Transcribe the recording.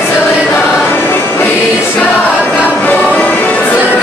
Zelena, Lička.